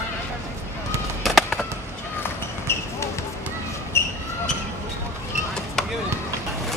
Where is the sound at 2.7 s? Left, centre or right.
Left.